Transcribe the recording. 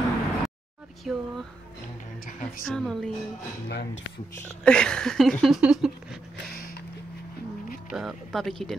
Barbecue. I'm going to have some family land food. Barbecue dinner.